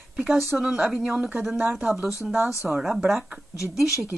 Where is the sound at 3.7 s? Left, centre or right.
Centre.